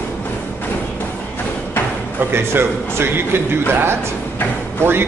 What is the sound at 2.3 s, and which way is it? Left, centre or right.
A man's voice, right.